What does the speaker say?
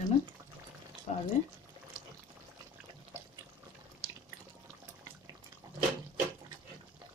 ಪಾಡುವೆ.